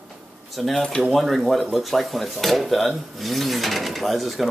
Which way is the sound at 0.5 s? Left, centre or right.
Centre.